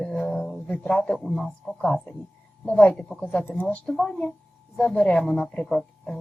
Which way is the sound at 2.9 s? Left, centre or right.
Centre.